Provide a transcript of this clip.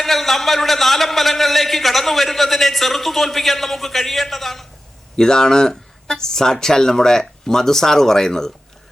നമ്മളുടെ നാലമ്പലങ്ങളിലേക്ക് കടന്നു വരുന്നതിനെ ചെറുത്തു തോൽപ്പിക്കാൻ നമുക്ക് കഴിയേണ്ടതാണ്. ഇതാണ് സാക്ഷാൽ നമ്മുടെ മധുസാറ് പറയുന്നത്.